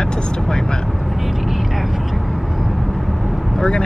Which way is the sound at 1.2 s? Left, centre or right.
Centre.